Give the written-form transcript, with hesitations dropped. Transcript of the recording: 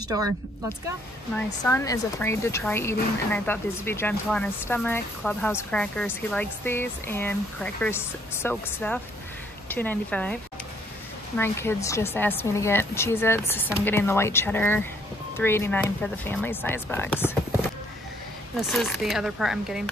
Store. Let's go. My son is afraid to try eating, and I thought these would be gentle on his stomach. Clubhouse crackers, he likes these, and crackers soak stuff, $2.95. My kids just asked me to get Cheez-Its, so I'm getting the white cheddar, $3.89 for the family size box. This is the other part I'm getting.